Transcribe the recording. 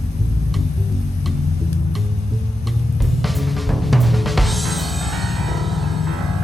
(no speech)